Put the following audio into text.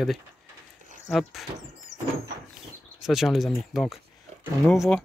Regardez. Hop. Ça tient les amis. Donc on ouvre.